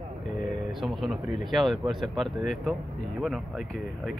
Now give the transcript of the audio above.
Somos unos privilegiados de poder ser parte de esto y bueno, hay que